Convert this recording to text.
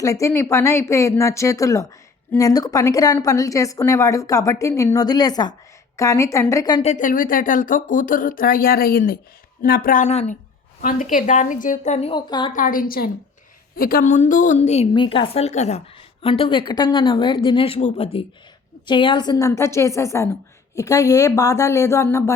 నీ పని అయిపోయేది నా చేతుల్లో. ఎందుకు పనికిరాని పనులు చేసుకునేవాడివి కాబట్టి నిన్ను వదిలేశా. కానీ తండ్రి కంటే తెలివితేటలతో కూతురు తయారయ్యింది నా ప్రాణాన్ని. అందుకే దాని జీవితాన్ని ఒక ఆట ఆడించాను. ఇక ముందు ఉంది మీకు అసలు కదా అంటూ వికటంగా నవ్వాడు దినేష్ భూపతి. చేయాల్సిందంతా చేసేశాను. ఇక ఏ బాధ లేదు అన్న.